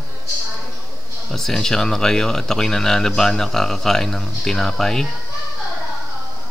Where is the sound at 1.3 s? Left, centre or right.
Centre.